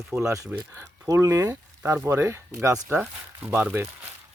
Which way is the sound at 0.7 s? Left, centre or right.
Right.